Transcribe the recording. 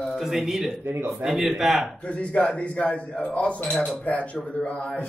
Because they need it. They need it bad. Because these guys also have a patch over their eye.